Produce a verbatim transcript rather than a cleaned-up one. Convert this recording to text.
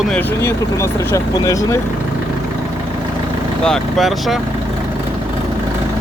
Понижені. Тут у нас рычаг понижених. Так, перша.